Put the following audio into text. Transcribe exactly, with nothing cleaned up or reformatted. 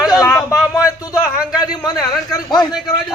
લાંબામાં તું તો હંગાથી મને હેરાન કરી, કોઈ નહીં કરવા દે.